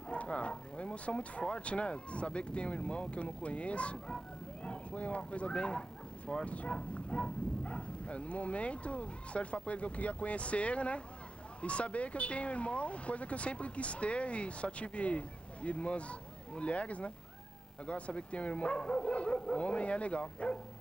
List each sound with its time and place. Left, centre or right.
0.1 s a sound: left
1.4 s speech: left
6.4 s speech: left